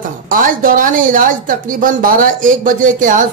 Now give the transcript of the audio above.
था। आज दौरान इलाज तकरीबन 12-1 बजे के आस।